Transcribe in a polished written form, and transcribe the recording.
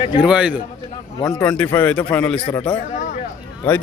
25, 125 అయితే ఫైనల్ ఇస్తారట. రైతు.